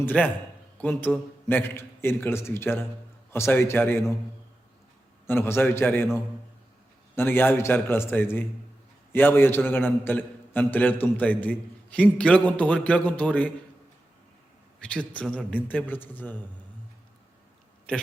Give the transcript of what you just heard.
ಕುಂತ್ರೆ ಕುಂತು ನೆಕ್ಸ್ಟ್ ಏನು ಕಳಿಸ್ತೀವಿ ವಿಚಾರ, ಹೊಸ ವಿಚಾರ ಏನು, ನನಗೆ ಹೊಸ ವಿಚಾರ ಏನು, ನನಗೆ ಯಾವ ವಿಚಾರ ಕಳಿಸ್ತಾ ಇದ್ವಿ, ಯಾವ ಯೋಚನೆಗಳು ನನ್ನ ತಲೆಯಲ್ಲಿ ತುಂಬ್ತಾ ಇದ್ವಿ, ಹಿಂಗೆ ಕೇಳ್ಕೊಂತ ಹೋರಿ ಕೇಳ್ಕೊಂತ ಹೋರಿ ವಿಚಿತ್ರ ಅಂದ್ರೆ ನಿಂತೇ ಬಿಡ್ತದ. ಟೆಸ್ಟ್.